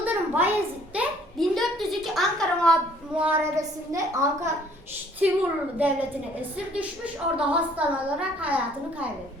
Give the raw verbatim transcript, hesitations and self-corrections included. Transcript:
Yıldırım Bayezid de bin dört yüz iki Ankara Muha- Muharebesi'nde Ankara Timur Devleti'ne esir düşmüş, orada hastalanarak hayatını kaybetmiş.